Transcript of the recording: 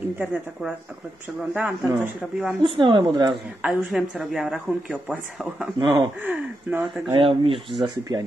Internet akurat przeglądałam, tam coś robiłam. Usnąłem od razu. A już wiem, co robiłam, rachunki opłacałam. No. No, także. A ja mistrz zasypiania.